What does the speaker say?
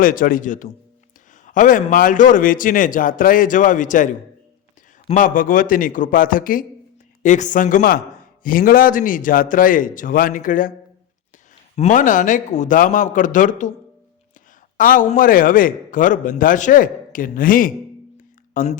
ચડી જતું. હવે માલઢોર વેચીને જાત્રાએ જવા વિચાર્યું. માં ભગવતીની કૃપા થકી એક સંઘમાં હિંગળાજની જાત્રાએ જવા નીકળ્યા. મન અનેક ઉધામાં કળધરતું. આ ઉંમરે હવે ઘર બંધાશે કે નહીં?